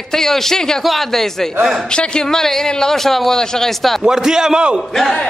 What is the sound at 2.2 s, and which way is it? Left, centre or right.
Speech, centre.